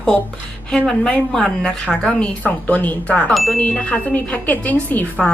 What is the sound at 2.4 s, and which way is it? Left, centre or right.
Speech, left.